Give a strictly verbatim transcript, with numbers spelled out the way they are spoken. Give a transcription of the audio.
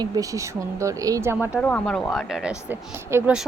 বেশি সুন্দর। এই জামাটারও আমার অর্ডার আছে। এগুলো।